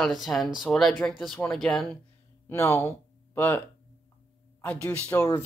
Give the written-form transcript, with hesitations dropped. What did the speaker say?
Out of 10. So would I drink this one again? No, but I do still review.